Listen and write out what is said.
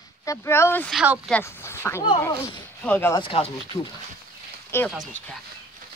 The bros helped us find it. Oh god, that's Cosmo's poop. Ew. Cosmo's crap.